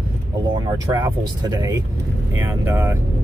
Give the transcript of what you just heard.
Along our travels today, and